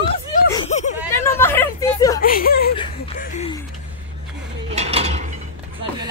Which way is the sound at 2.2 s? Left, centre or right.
Left.